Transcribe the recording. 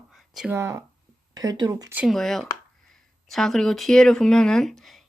제가 별도로 붙인 거예요. 자, 그리고 뒤에를 보면은